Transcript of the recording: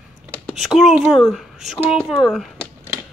Scoot over! Scoot over!